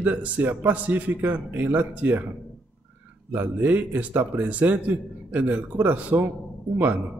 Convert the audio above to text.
Sea pacífica en la tierra. La ley está presente en el corazón humano.